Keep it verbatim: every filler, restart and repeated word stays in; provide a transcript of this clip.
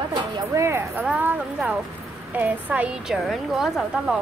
一定會有 rare 噶啦，咁就誒細獎嘅話就得落。